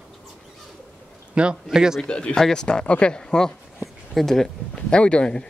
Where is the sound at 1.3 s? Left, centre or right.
Right.